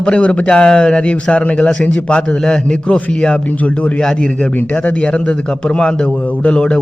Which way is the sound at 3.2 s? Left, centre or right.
Left.